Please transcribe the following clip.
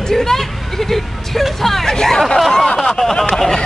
Do that? You can do 2 times.